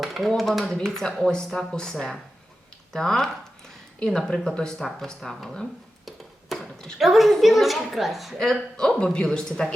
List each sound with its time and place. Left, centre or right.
0.0 s a woman's voice: centre
6.1 s a sound: centre
7.0 s a woman's voice: centre
8.4 s speech: centre